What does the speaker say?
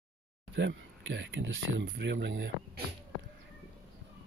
There. Okay, I can just see them vreemdeling there.